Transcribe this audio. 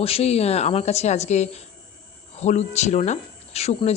অবশ্যই আমার কাছে আজকে হলুদ ছিল না, শুকনো।